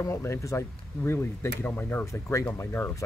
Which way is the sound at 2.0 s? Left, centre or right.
Left.